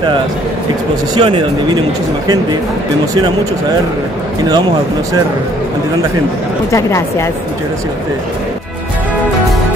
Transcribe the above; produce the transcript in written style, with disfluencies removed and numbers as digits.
Estas exposiciones donde viene muchísima gente, me emociona mucho saber que nos vamos a conocer ante tanta gente. Muchas gracias. Muchas gracias a ustedes.